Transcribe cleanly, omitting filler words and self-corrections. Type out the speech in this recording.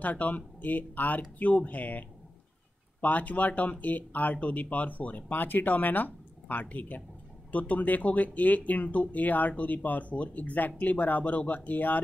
Term a r cube है, पांचवा term a r to the power 4 है। पांच ही टर्म है ना, हाँ ठीक है। तो तुम देखोगे a into a r to the power 4 exactly बराबर होगा a r।